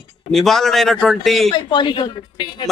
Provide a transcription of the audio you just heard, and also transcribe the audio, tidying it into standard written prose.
నివాళులైనటువంటి.